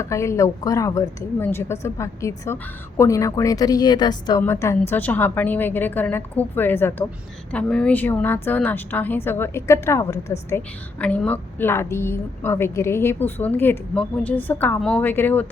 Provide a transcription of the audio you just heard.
सकाळी लवकर आवरते, म्हणजे कसं बाकीचं कोणी ना कोणीतरी येत असतं, मग त्यांचं चहापाणी वगैरे करण्यात खूप वेळ जातो. त्यामुळे मी जेवणाचं, नाश्ता हे सगळं एकत्र आवरत असते आणि मग लादी वगैरे हे पुसून घेते. मग म्हणजे जसं कामं वगैरे होतात.